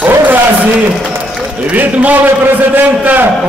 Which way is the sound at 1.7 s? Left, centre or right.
Right.